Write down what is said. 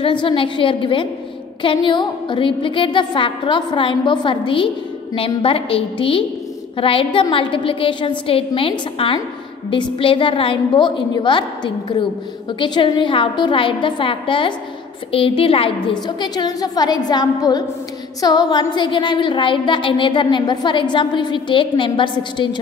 So next you are given, can you replicate the factor of rainbow for the number 80? Write the multiplication statements and display the rainbow in your ThinkCube. Okay children, you have to write the factors 80 like this. Okay children, so for example, so once again I will write the another number. For example, if you take number 16,